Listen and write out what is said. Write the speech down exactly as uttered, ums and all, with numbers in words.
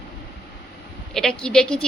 এটা কি দেখেছি?